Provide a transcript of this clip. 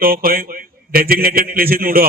तो खंय डेजिग्नेटेड प्लेसीन उडोवप.